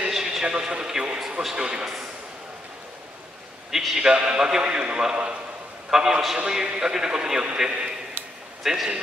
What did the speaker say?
集中のひとときを過ごしております。力士が髷を結うのは、髪をしゃも上げることによって全身。